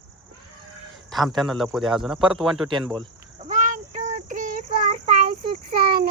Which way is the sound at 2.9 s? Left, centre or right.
Right.